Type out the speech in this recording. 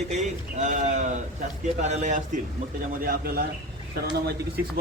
काही शासकीय कार्यालय असतील, मग त्याच्यामध्ये आपल्याला सर्वांना माहिती की 6.